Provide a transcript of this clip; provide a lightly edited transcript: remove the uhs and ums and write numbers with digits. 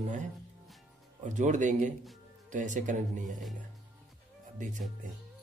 है और जोड़ देंगे तो ऐसे करंट नहीं आएगा, आप देख सकते हैं।